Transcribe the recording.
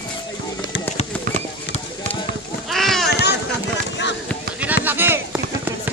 Laki!